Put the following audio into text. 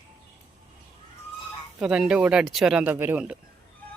അപ്പോൾ തന്റെ കൂടെ അടിച്ചു വരാൻ തവരുമുണ്ട്.